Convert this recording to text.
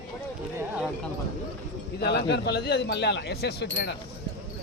ఇది అలంకాన్ పల్లది, అది Malyala SSV traders.